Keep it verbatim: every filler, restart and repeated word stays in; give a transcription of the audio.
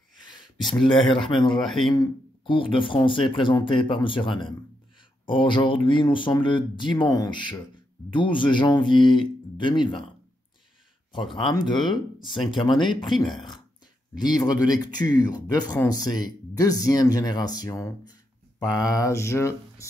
بسم الله الرحمن الرحيم. Cours de français présenté par monsieur. Ghanem. Aujourd'hui, nous sommes le dimanche douze janvier deux mille vingt. Programme de cinquième année primaire. Livre de lecture de français deuxième génération, page.